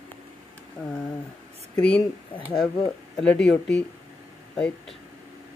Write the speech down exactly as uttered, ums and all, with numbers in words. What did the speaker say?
Uh, screen have L E D O T light.